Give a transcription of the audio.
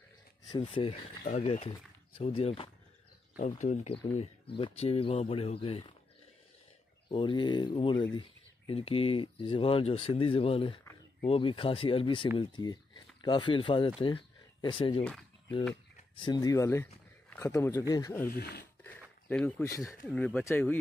सिंध से आ गए थे सऊदी अरब। अब तो इनके अपने बच्चे भी वहाँ बड़े हो गए। और ये उमर नदी, इनकी ज़बान जो सिंधी ज़बान है वो भी खासी अरबी से मिलती है। काफ़ी अल्फाज होते हैं ऐसे जो सिंधी वाले ख़त्म हो चुके हैं अरबी, लेकिन कुछ इनमें बचाई हुई।